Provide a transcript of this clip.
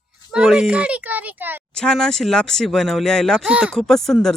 पोळी, छान अशी लापशी बनवली आहे. लापशी तर खूपच सुंदर.